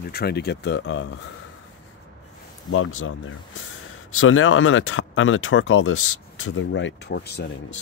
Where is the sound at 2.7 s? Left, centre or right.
Left.